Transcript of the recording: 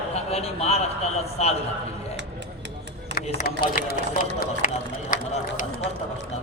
ठाकरेंनी महाराष्ट्राला साद घातलेली आहे. हे संभाजीनगर स्वस्त बसणार नाही, हा मराठवाडा स्वस्त बसणार.